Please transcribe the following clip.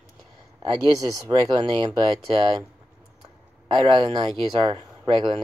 I'd use his regular name, but I'd rather not use our regular name.